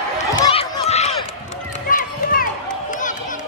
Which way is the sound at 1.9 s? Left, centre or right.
Left.